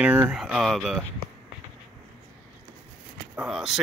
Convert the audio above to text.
The